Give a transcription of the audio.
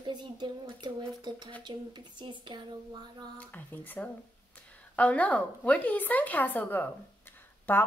Because he didn't want to waste the touch and because he's scared of water. I think so. Oh no, where did his sandcastle go? Bob.